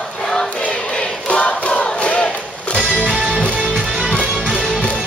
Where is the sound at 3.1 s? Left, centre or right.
Right.